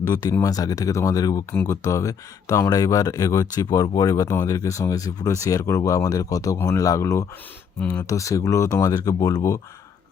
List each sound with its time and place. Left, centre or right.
0.1 s speech: left